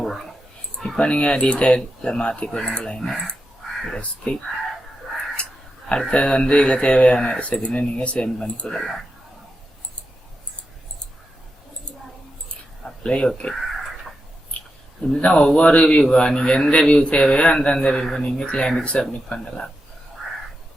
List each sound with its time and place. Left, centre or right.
0.0 s dog: centre
0.9 s speech: left
5.9 s speech: centre
8.6 s speech: centre
12.8 s speech: centre
13.5 s a sound: centre
15.2 s speech: centre